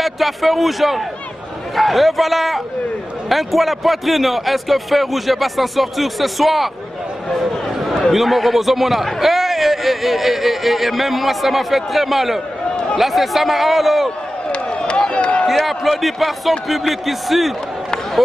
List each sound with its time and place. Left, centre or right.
0.0 s a man's voice: centre
8.1 s a man's voice: centre
14.5 s a sound: left
15.6 s a man's voice: centre